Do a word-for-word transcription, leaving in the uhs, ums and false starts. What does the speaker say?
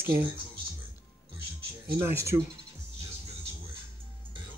Skin. They're nice too.